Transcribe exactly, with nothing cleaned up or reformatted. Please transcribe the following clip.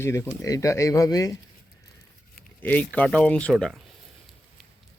দেখুন, এইটা এইভাবে এই কাটা অংশটা।